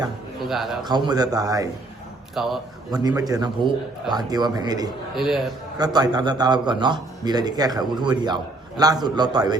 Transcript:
ศึกษาแล้ว เขามวยสไตล์ เก่าครับ วันนี้มาเจอน้ำพุวางเกมวางแผนให้ดี เรื่อยๆครับ ก็ต่อยตามสไตล์เราไปก่อนเนาะมีอะไรเดี๋ยวแก้ไขวุ้นคู่เดียว ล่าสุดเราต่อยไป